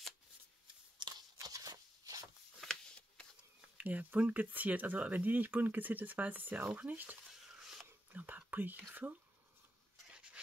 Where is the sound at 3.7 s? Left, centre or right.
Right.